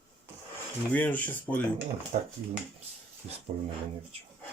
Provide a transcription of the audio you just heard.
Mówiłem, że się spolił. No, tak nic spalonego nie widział.